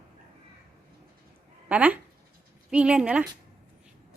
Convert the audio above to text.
ไปไหม วิ่งเล่นไหมล่ะ